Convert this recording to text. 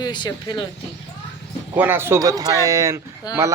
आयुष्य फिरवती. कोणासोबत आहे मला.